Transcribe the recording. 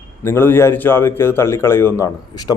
നിങ്ങൾ വിചാരിച്ചു ആ വ്യക്തി അത് തള്ളിക്കളയുമെന്നാണ്. ഇഷ്ടം.